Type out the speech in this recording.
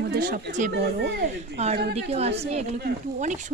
মধ্যে সবচেয়ে বড়। আর ওদিকেও আছে, এগুলো কিন্তু অনেক।